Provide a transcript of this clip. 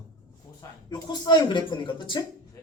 코사인. 요 코사인 그래프니까, 그치?